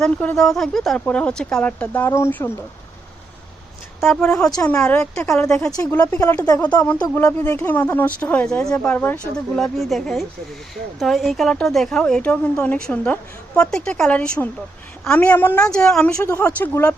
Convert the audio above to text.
করে দেওয়া থাকবে। তারপরে হচ্ছে কালারটা দারুণ সুন্দর। তারপরে হচ্ছে আমি আরও একটা কালার দেখাচ্ছি, গোলাপি কালারটা দেখো তো, আমার তো গোলাপি দেখলে মাথা নষ্ট হয়ে যায় যে বারবার শুধু গোলাপি দেখাই। তো এই কালারটা দেখাও, এটাও কিন্তু অনেক সুন্দর। প্রত্যেকটা কালারই সুন্দর। আমি এমন না যে আমি শুধু হচ্ছে গোলাপি।